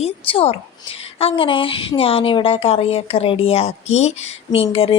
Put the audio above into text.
ചോറും. അങ്ങനെ ഞാനിവിടെ കറിയൊക്കെ റെഡിയാക്കി, മീൻകറി.